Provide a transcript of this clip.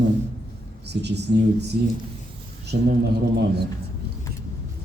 Всечесні отці, шановна громада.